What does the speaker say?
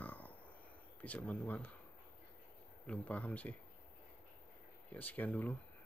Pijat manual. Belum paham sih. Ya, sekian dulu.